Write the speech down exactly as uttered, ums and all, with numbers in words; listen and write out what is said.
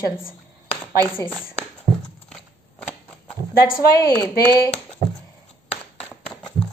Pisces. That's why they.